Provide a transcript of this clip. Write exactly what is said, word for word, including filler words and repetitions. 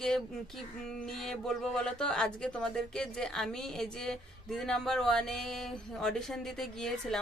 কি নিয়ে বলবো বলো তো আজকে তোমাদেরকে, যে আমি এই যে দিদি নাম্বার ওয়ানে অডিশন দিতে গিয়েছিলাম।